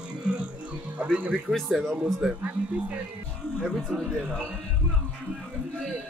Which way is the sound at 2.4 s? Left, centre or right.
Right.